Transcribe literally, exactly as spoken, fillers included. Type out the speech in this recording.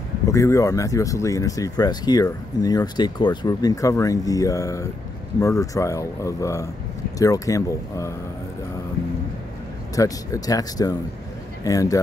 Okay, here we are, Matthew Russell Lee, Inner City Press, here in the New York State Courts. We've been covering the uh, murder trial of uh, Daryl Campbell, uh, um, Touch, Taxstone, and uh,